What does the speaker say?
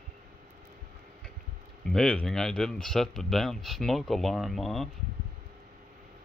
Amazing I didn't set the damn smoke alarm off.